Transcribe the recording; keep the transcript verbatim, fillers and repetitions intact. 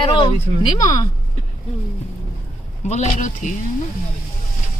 नहीं माँ बोलेरो थी है ना।